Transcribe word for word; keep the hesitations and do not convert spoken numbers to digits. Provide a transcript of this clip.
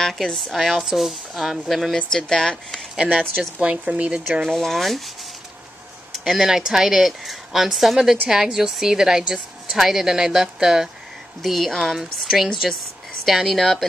Is I also um, glimmer misted that, and that's just blank for me to journal on. And then I tied it on some of the tags. You'll see that I just tied it and I left the the um, strings just standing up. And